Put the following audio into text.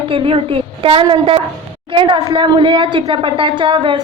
केली होती. त्यानंतर वीकेंड असल्यामुळे या चित्रपटाच्या.